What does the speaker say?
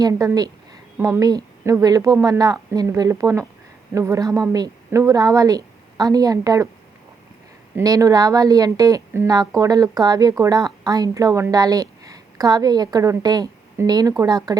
అంటుంది. మమ్మీ నువ్వు వెళ్ళిపోమన్నా నేను వెళ్ళిపోను, నువ్వు రా మమ్మీ, నువ్వు రావాలి అని అంటాడు. నేను రావాలి అంటే నా కోడలు కావ్య కూడా ఆ ఇంట్లో ఉండాలి. కావ్య ఎక్కడుంటే నేను కూడా అక్కడే.